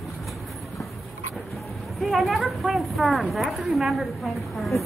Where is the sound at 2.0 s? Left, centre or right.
Centre.